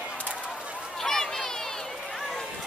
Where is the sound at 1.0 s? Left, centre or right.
Centre.